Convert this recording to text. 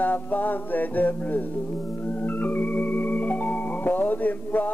Alphonse de Blue. Podium.